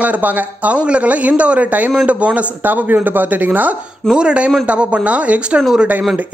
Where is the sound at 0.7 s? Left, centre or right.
Right.